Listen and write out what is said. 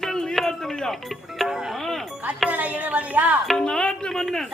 நீராட்டு விழா. கட்டளை இடுவது யார்? நாட்டு மன்னன்.